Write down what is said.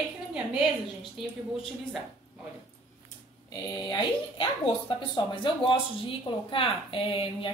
Aqui na minha mesa, gente, tem o que eu vou utilizar. Olha, aí é a gosto, tá, pessoal? Mas eu gosto de colocar no.